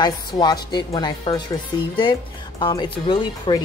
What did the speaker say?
I swatched it when I first received it. It's really pretty.